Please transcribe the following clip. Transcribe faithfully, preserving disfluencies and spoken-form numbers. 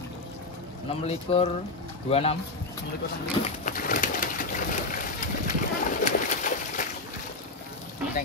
enam likur dua enam. enam likur enam likur.